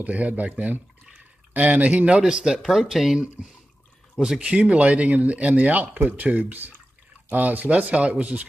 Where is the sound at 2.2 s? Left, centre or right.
Centre.